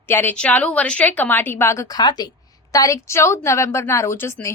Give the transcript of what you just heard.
ત્યારે ચાલુ વર્ષે કમાટીબાગ ખાતે તારીખ 14 નવેમ્બરના રોજ સ્નેહ.